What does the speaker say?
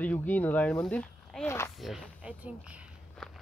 Yugi Narayan Mandir? Yes, I think.